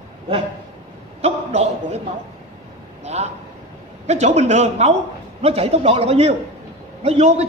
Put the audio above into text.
Đây, tốc độ của cái máu. Đó. Cái chỗ bình thường máu nó chảy tốc độ là bao nhiêu? Nó vô cái.